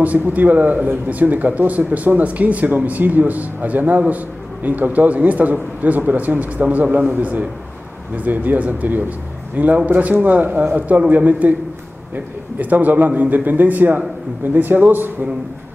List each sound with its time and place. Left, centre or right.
0.0 s speech: right
12.5 s speech: right